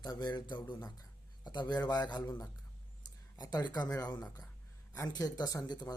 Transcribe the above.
आता वेळ दौडू नका, आता वेळ वाया घालवू नका, आता रिकामे राहू नका. आणखी एकदा संधी तुम्हाला.